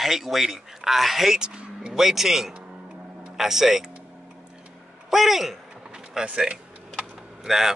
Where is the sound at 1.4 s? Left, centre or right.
Right.